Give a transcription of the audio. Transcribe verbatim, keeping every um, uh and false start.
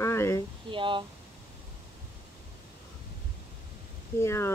Hi. Here. Yeah.